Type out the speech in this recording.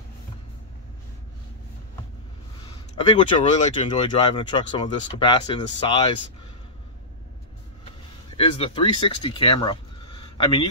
I think what you'll really like to enjoy driving a truck some of this capacity and this size is the 360 camera. I mean, you